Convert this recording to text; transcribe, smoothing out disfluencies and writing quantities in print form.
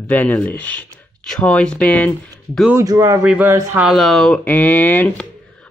Vanillish, Choice Band, Goodra Reverse Holo, and